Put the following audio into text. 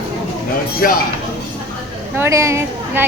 ನೋಡಿ.